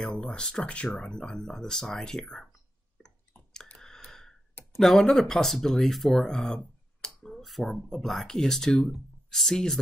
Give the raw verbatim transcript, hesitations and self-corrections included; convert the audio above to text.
uh, structure on, on, on the side here. Now, another possibility for, uh, for black is to seize the